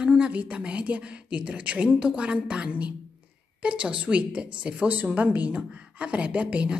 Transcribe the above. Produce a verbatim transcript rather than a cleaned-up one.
Hanno una vita media di trecentoquaranta anni. Perciò Sweet, se fosse un bambino, avrebbe appena